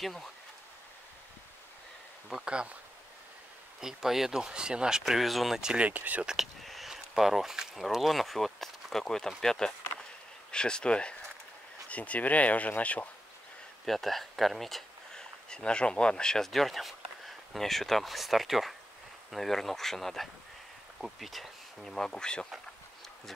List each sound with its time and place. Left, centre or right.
0.0 s speech: centre
2.2 s speech: centre
3.8 s speech: centre
5.6 s speech: centre
5.9 s speech: right
6.2 s speech: centre; by 13.1 s left
13.8 s speech: centre
15.5 s speech: centre